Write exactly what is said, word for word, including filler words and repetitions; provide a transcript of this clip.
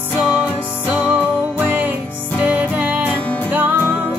Source so wasted and gone.